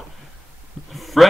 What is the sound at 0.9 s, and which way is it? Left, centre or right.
Heart sounds, centre.